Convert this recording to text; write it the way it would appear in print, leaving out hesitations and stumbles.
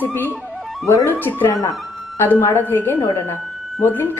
Recipe ಒರಳು ಚಿತ್ರಾನ್ನ. ಅದು ಮಾಡೋದು ಹೇಗೆ ನೋಡೋಣ. ಮೊದಲಿನ.